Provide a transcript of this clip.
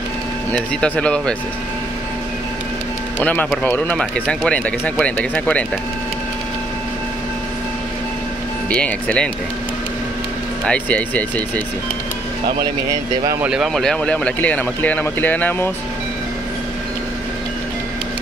Necesito hacerlo dos veces. Una más, por favor, una más. Que sean 40, que sean 40, que sean 40. Bien, excelente. Ahí sí, ahí sí, ahí sí, ahí sí, ahí sí. Vámonos, mi gente, vámonos, vámonos, vámonos, vámonos. Aquí le ganamos, aquí le ganamos, aquí le ganamos.